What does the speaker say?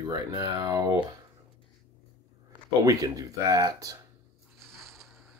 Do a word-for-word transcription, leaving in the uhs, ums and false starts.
Right now, but we can do that.